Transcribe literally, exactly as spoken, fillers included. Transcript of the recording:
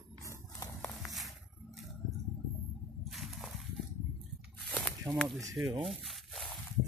Come up this hill.